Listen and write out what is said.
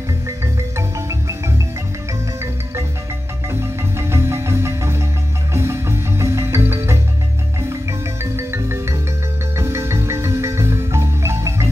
(no speech)